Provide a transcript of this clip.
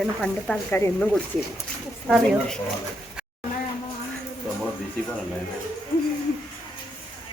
പണ്ടത്തെ ആൾക്കാർ എന്നും കുടിച്ചിരുന്നു, അറിയോ? നമ്മളെ ബീച്ചിൽ പോകാനുണ്ടായിരുന്നു.